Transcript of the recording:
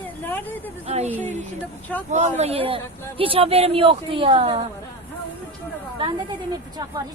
Neredeydi bizim o şeyin içinde bıçak? Vallahi hiç haberim yoktu ya. Bende de demir bıçak var.